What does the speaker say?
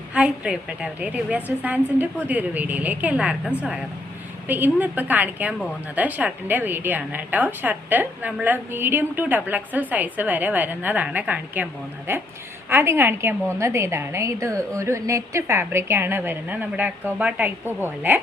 Hi പ്രിയപ്പെട്ടവരെ, രവ്യാസ് ഡിസൈൻസിന്റെ പുതിയൊരു വീഡിയോയിലേക്ക് എല്ലാവർക്കും സ്വാഗതം. അപ്പോൾ ഇന്നിപ്പോൾ കാണിക്കാൻ പോകുന്നത് ഷർട്ടിന്റെ വീഡിയോ ആണ് കേട്ടോ. ഷർട്ട് നമ്മൾ medium to XXL size വരെ വരുന്നതാണ് കാണിക്കാൻ പോകുന്നത്. ആദ്യം കാണിക്കാൻ പോകുന്നത് ഇതാണ്. ഇത് ഒരു നെറ്റ് ഫാബ്രിക്കാണ് വരുന്നത്, നമ്മുടെ അക്കോബ ടൈപ്പ് പോലെ.